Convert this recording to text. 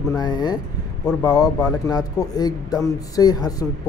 बनाए हैं और बाबा बालकनाथ को एकदम से हंस।